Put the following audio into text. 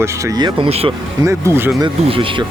Ще є, тому що не дуже ще.